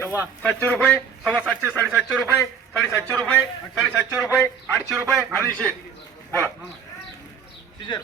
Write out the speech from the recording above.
700 रुपये, 725, 750 रुपये, 750 रुपये, 750 रुपये, 800 रुपये, 250. बोला.